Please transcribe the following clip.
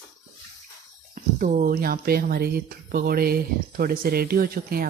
तो यहाँ पे हमारे ये पकौड़े थोड़े से रेडी हो चुके हैं।